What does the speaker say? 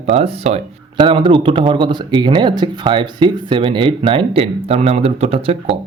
5, 6। তাহলে আমাদের উত্তরটা হওয়ার কথা এখানে হচ্ছে 5, 6, 7, 8, 9, 10। তার মানে আমাদের উত্তরটা হচ্ছে ক।